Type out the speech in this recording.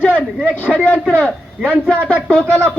हे एक षडयंत्र यांचं आता टोकाला.